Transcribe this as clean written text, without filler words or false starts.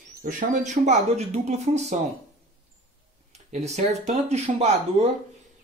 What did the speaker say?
Eu chamo ele de chumbador de dupla função. Ele serve tanto de chumbador